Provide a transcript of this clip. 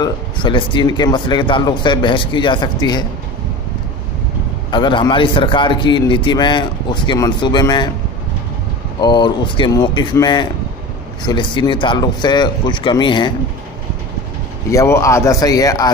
फ़लस्तीन के मसले के ताल्लुक़ से बहस की जा सकती है। अगर हमारी सरकार की नीति में, उसके मंसूबे में और उसके मौक़िफ़ में फ़लस्तीन के ताल्लुक़ से कुछ कमी है या वो आधा सही है।